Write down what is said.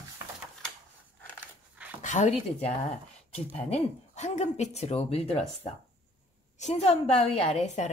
가을이 되자 들판은 황금빛으로 물들었어. 신선바위 아래